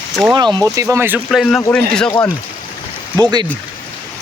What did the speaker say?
Oo, ano, buti pa may supply na ng kuryente sa kuan. Bukid.